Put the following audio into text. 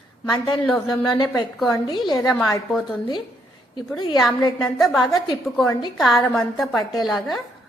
మంటని లో ఫ్లేమ్లోనే పెట్టుకోండి, లేదా మాడిపోతుంది. ఇప్పుడు ఈ ఆమ్లెట్ అంతా బాగా తిప్పుకోండి, కారం అంతా పట్టేలాగా.